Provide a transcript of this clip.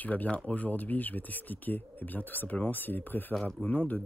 Tu vas bien? Aujourd'hui, je vais t'expliquer tout simplement s'il est préférable ou non de